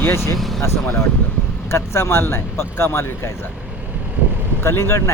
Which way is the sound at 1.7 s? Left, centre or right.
Left.